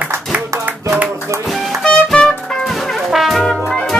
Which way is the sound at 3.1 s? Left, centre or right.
Centre.